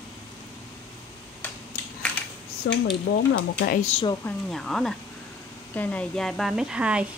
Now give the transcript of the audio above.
Số 14 là một cây ASO khoan nhỏ nè. Cây này dài 3,2 m.